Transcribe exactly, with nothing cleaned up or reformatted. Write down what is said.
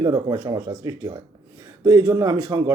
রকমের সমস্যা সৃষ্টি হয়। তো এই জন্য আমি সংকট।